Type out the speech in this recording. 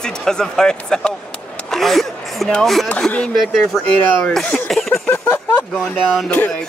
He does it by himself. Now imagine being back there for 8 hours, going down to like.